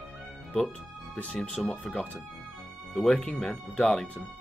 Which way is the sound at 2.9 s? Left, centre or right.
Centre.